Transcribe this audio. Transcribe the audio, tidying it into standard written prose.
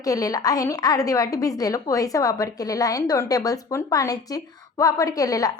केलेला आहे आणि अर्धी वाटी भिजलेलं पोहेचा वापर केलेला आहे आणि 2 टेबलस्पून पाण्याची वापर केलेला.